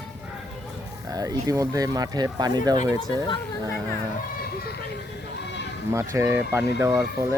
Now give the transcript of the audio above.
ইতিমধ্যে মাঠে পানি দেওয়া হয়েছে। মাঠে পানি দেওয়ার ফলে।